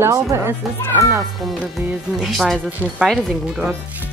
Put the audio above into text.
Glaube, es ist andersrum gewesen. Ich weiß es nicht. Beide sehen gut aus.